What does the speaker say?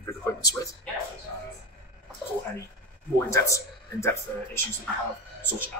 Book appointments with for any more in-depth issues that you have, such